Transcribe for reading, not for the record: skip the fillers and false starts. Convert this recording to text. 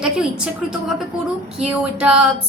এটা কেউ ইচ্ছাকৃতভাবে করুক, কেউ এটা।